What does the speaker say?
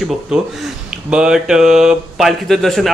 बघतो. बट पालखीचं दर्शन.